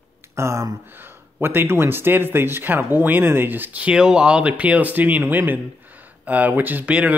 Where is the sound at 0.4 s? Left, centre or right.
Right.